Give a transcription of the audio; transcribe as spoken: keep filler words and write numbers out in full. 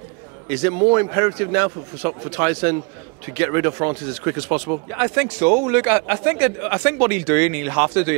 Is it more imperative now for, for, for Tyson to get rid of Francis as quick as possible? Yeah, I think so. Look, I, I think that, I think what he'll do, and he'll have to do.